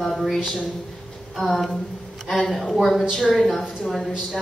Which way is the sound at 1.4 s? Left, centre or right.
Centre.